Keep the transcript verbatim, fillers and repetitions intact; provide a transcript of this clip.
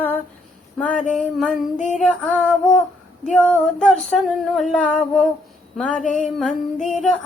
મારે મંદિર આવો, દ્યો દર્શનનો લાવો, મારે મંદિર.